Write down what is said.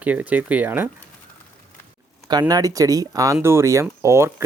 വെച്ചേക്കുകയാണ്. കണ്ണാടിച്ചെടി, anthurium, orchid.